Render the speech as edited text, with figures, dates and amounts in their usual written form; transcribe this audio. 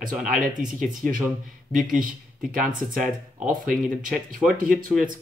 Also an alle, die sich jetzt hier schon wirklich die ganze Zeit aufregen in dem Chat. Ich wollte hierzu jetzt